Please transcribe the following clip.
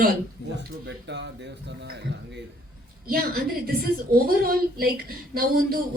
Poster, ಬೆಟ್ಟ, ದೇವಸ್ಥಾನ ಎಲ್ಲ ಹಂಗೆ ಇದೆ. ಯಾ, ಅಂದ್ರೆ this is overall like ನಾವೊಂದು.